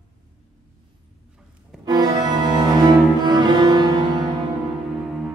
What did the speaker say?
(no speech)